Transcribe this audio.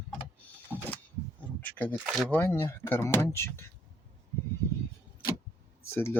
Ручка відкривання, карманчик. Це для